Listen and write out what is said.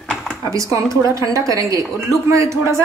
अब इसको हम थोड़ा ठंडा करेंगे और लुक में थोड़ा सा।